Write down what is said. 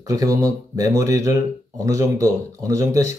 그렇게 보면 메모리를 어느 정도의.